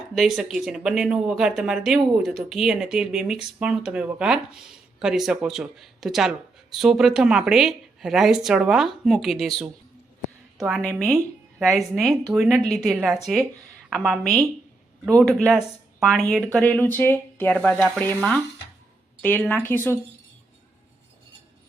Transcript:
દઈ શકીએ છીએ અને બંનેનો વઘાર તમારે દેવું હોય તો ઘી અને તેલ બે મિક્સ પણ તમે વઘાર કરી શકો છો. તો ચાલો, સૌપ્રથમ આપણે રાઈસ ચડવા મૂકી દઈશું. તો આને મેં રાઈસને ધોઈને જ લીધેલા છે. આમાં મેં 1.5 ગ્લાસ પાણી એડ કરેલું છે. ત્યારબાદ આપણે એમાં તેલ નાખીશું.